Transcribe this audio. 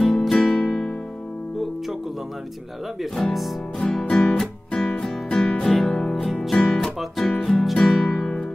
İn, çık. Bu çok kullanılan ritimlerden bir tanesi. İn, in, çık, kapat, çık, in, çık.